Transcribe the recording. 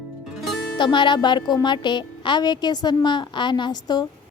તમારા બાળકો માટે આ વેકેશનમાં આ નાસ્તો.